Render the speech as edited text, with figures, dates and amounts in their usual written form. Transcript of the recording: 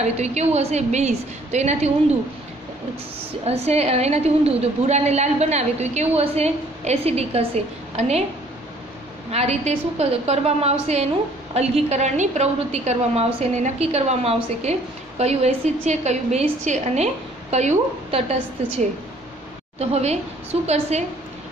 તો એ કેવું હશે? બેઝ. તો એનાથી ઊંધું હશે, એનાથી ઊંધું તો ભૂરાને લાલ બનાવે તો એ કેવું હશે? એસિડિક હશે. અને આ રીતે શું કરવામાં આવશે? એનું અલગીકરણની પ્રવૃત્તિ કરવામાં આવશે અને નક્કી કરવામાં આવશે કે કયું એસિડ છે, કયું બેઝ છે અને કયું તટસ્થ છે. તો હવે શું કરશે?